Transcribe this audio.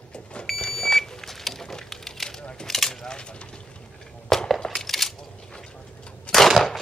I can get it out by just sticking this one.